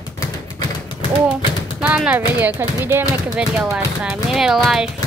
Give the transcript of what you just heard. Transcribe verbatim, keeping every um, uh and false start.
Well, not in our video, because we didn't make a video last time. We made a live.